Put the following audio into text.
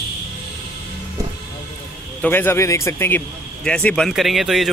तो गाइस आप ये देख सकते हैं कि जैसे ही बंद करेंगे तो ये जो